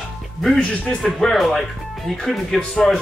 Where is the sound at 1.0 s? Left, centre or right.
Centre.